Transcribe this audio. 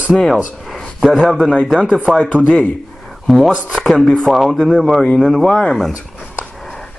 Snails that have been identified today. Most can be found in the marine environment.